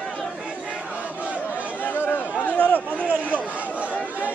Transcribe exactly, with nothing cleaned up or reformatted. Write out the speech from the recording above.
పంతులు గారు, పంతులు గారు, ఇదిగో.